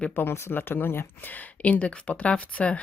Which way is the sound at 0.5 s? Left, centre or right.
Left.